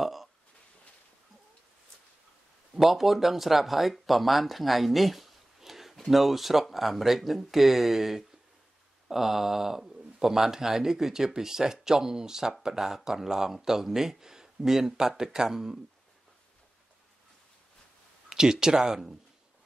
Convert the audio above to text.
បងប្អូនដឹងស្រាប់ហើយ ប្រហែលថ្ងៃនេះនៅស្រុកអាមេរិកហ្នឹងគេប្រហែលថ្ងៃនេះគឺជាពិសេសចុងសប្តាហ៍កន្លងទៅនេះ មានបាតុកម្មជាច្រើន។